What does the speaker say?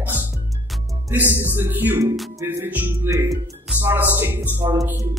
This is the cue with which you play. It's not a stick, it's called a cue.